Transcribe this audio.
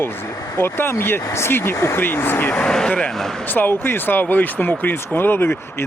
Волзі. Отам є східні українські терени. Слава Україні, слава величному українському народові. І